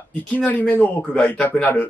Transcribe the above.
いきなり目の奥が痛くなる。